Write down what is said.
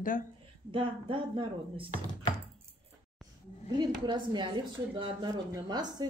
Да? Да, до однородности. Глинку размяли, все до однородной массы.